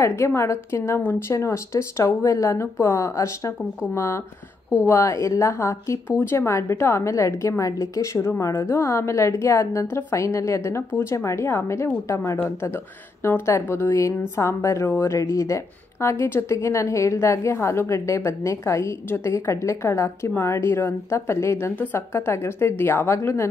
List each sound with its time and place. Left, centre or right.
0.0 s a woman's voice: left